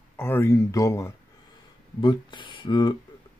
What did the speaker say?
Are in dollar, but.